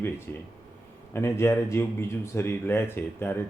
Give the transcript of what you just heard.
છે અને જ્યારે જીવ બીજું શરીર લે છે ત્યારે.